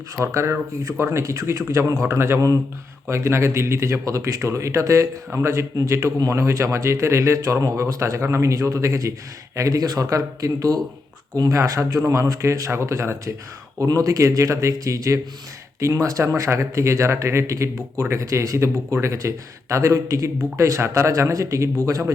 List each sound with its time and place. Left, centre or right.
0.2 s speech: right
13.7 s speech: right